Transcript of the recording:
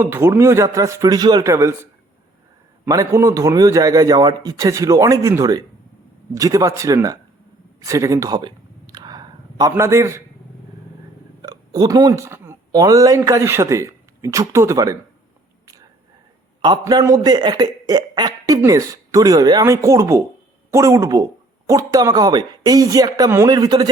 ধর্মীয় যাত্রা, spiritual travels, মানে কোনো ধর্মীয় জায়গায় যাওয়ার ইচ্ছা ছিল অনেক দিন ধরে, যেতে পারছিলেন না, সেটা কিন্তু হবে। আপনাদের কোনো অনলাইন কাজের সাথে যুক্ত হতে পারেন। আপনার মধ্যে একটা অ্যাক্টিভনেস তৈরি হবে, আমি করব, করে উঠব, করতে আমাকে হবে, এই যে একটা মনের ভিতরে যে।